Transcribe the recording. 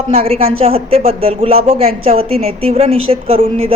नागरिकांच्या हत्येबद्दल गुलाबो गँगच्या वतीने तीव्र निषेध करून.